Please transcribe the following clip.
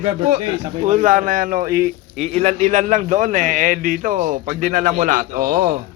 Birthday, sabay Wala na ano, ilan-ilan lang doon eh. Eh dito, pag dinala mo lahat, oo.